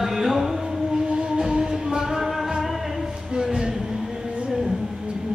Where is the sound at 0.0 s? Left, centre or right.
Centre.